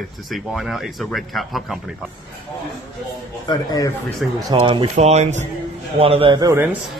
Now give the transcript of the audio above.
To see why now, it's a Red Cat Pub Company pub. And every single time we find one of their buildings,